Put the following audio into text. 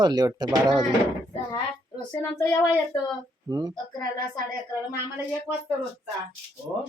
वाजले वाटतं, 12 वाजले. हा, रोशन आमचा यावा येतो. हम्म? 11ला, 11:30ला. मग आम्हाला 1 वाजता रोजचा. हो.